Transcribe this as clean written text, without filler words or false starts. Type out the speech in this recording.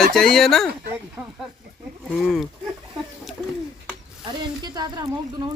चाहिए ना। अरे इनके साथ हम दोनों।